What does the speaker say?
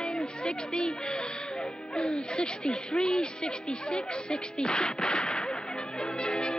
60, 63, 66, 66.